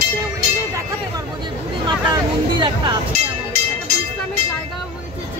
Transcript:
কেউ এলে দেখাতে পারবো যে বুড়ি মাতার মন্দির একটা আছে আমাদের। একটা বিশ্রামের জায়গাও হয়েছে।